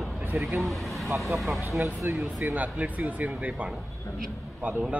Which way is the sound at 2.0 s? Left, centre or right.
Right.